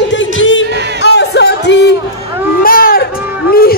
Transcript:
زندگی، آزادی، مرد.